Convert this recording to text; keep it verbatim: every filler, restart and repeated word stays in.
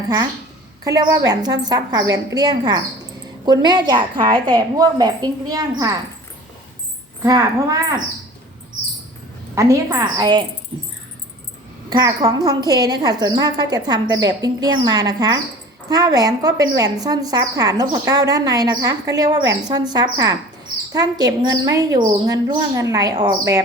นะคะเขาเรียกว่าแหวนซ่อนทรัพย์ค่ะแหวนเกลี้ยงค่ะ คุณแม่อยากขายแต่พวกแบบเกลี้ยงๆค่ะ ค่ะ เพราะว่า อันนี้ค่ะ ไอ ค่ะของทองเคเนี่ยค่ะ ส่วนมากเขาจะทำแต่แบบเกลี้ยงๆมานะคะ ถ้าแหวนก็เป็นแหวนซ่อนทรัพย์ค่ะนพเก้าด้านในนะคะก็เรียกว่าแหวนซ่อนทรัพย์ค่ะ ท่านเก็บเงินไม่อยู่เงินรั่วเงินไหลออกแบบ